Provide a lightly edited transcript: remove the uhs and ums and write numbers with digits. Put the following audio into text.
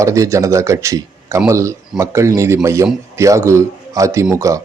பாரதிய ஜனதா கட்சி, கமல் மக்கள் நீதி மய்யம், தியாகு அதிமுக.